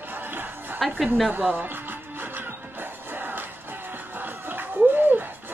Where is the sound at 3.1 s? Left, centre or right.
Right.